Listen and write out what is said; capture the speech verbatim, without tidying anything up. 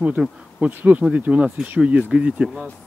Смотрим. Вот что, смотрите, у нас еще есть, глядите. У нас.